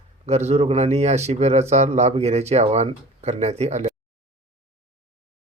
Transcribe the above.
गरजू रुग्णांनी या शिबिराचा लाभ घेण्याचे आवाहन करण्यात आले.